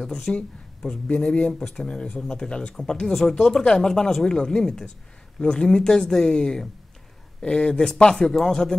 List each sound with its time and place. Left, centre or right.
0.0 s speech: centre
2.7 s speech: centre